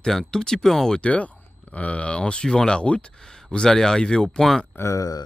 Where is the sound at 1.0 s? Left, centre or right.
Left; by 4.6 s centre.